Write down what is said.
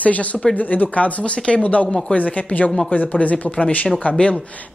Seja super educado. Se você quer mudar alguma coisa, quer pedir alguma coisa, por exemplo, para mexer no cabelo,